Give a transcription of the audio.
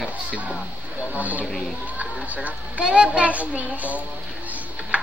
Si Can I press this?